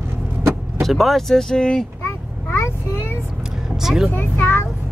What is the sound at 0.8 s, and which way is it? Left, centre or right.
Speech, centre.